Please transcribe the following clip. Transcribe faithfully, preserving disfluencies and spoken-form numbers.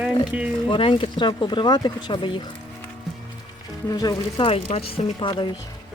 Хворенькі, треба пообривати хоча б їх. Вони вже облітають, бачиш, самі падають.